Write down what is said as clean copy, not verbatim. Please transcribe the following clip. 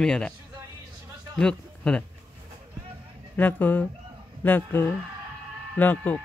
ほら。Look, ほら。ラコ、ラコ、ラコ。